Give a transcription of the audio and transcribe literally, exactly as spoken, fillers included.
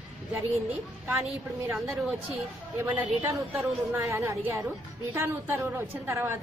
జరిగింది. కానీ ఇప్పుడు మీరు అందరూ వచ్చి ఏమైనా రిటర్న్ ఉత్తర్వులు ఉన్నాయని అడిగారు. రిటర్న్ ఉత్తర్వులు వచ్చిన తర్వాత.